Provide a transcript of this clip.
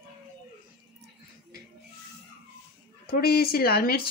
थोड़ी सी लाल मिर्च।